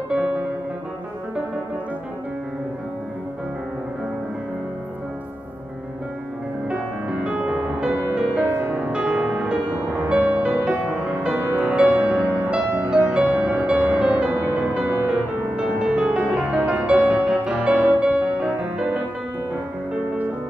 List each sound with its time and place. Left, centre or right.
7.2 s music: centre
8.5 s music: right
8.9 s music: centre